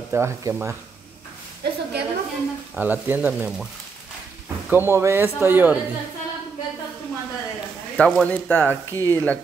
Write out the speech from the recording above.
Te vas a quemar. ¿Eso qué es? A la tienda, mi amor. ¿Cómo ve esto, Jordi? Está bonita aquí la